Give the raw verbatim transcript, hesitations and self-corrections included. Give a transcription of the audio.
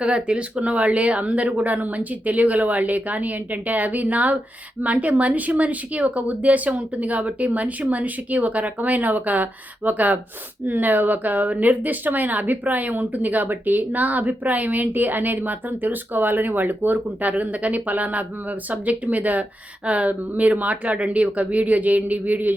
తెలుసుకున్న వాళ్ళే, అందరూ కూడాను మంచి తెలివిగల వాళ్ళే. కానీ ఏంటంటే అవి నా అంటే మనిషి మనిషికి ఒక ఉద్దేశం ఉంటుంది కాబట్టి, మనిషి మనిషికి ఒక రకమైన ఒక ఒక ఒక నిర్దిష్టమైన అభిప్రాయం ఉంటుంది కాబట్టి, నా అభిప్రాయం ఏంటి అనేది మాత్రం తెలుసుకోవాలని వాళ్ళు కోరుకుంటారు. అందుకని పలానా సబ్జెక్ట్ మీద మీరు మాట్లాడండి, ఒక వీడియో చేయండి, వీడియో.